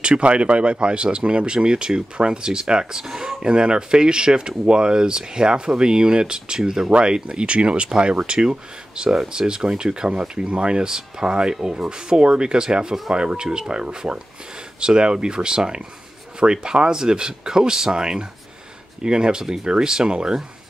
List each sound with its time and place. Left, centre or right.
0.0 s speech: right